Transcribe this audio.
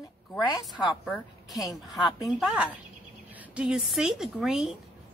Grasshopper came hopping by. Do you see the green?